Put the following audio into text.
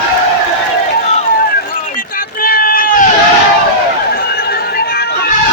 নেতা আছে।